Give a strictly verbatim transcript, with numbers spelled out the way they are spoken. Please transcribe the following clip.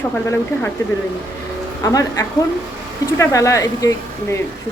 সকালবেলা উঠে হাঁটতে বেরোয়নি। আমার এখন কিছুটা বেলা এদিকে মানে।